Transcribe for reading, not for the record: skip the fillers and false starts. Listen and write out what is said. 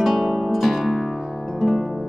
(no speech)